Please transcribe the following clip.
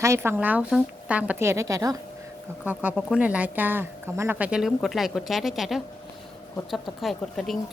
ทยฝั่งลาวทั้งต่างประเทศด้วยจ้ะเด้อก็ขอขอบพระคุณหลายๆจ้าเข้ามาแล้วก็อย่าลืมกดไลค์กดแชร์ด้วยจ้ะเด้อ กด Subscribe กดกระดิ่ง